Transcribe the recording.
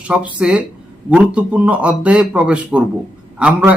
সবচেয়ে গুরুত্বপূর্ণ অধ্যায়ে প্রবেশ করব। আমরা।